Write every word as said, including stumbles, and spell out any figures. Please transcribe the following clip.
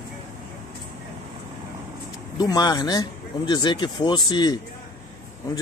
Do mar, né? Vamos dizer que fosse, vamos